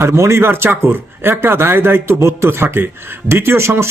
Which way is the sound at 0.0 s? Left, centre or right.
Right.